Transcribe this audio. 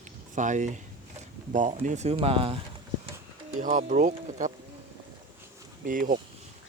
ไฟ เบาะนี่ซื้อมา ยี่ห้อบรูคนะครับ B6